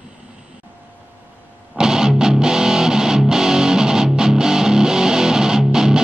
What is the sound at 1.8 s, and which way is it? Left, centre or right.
Music, centre.